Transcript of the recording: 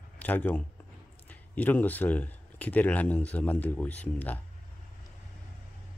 작용, 이런 것을 기대를 하면서 만들고 있습니다.